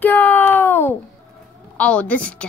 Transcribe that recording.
Go! Oh, this is just